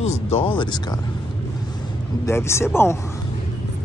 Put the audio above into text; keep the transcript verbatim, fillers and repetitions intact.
Dólares, cara. Deve ser bom.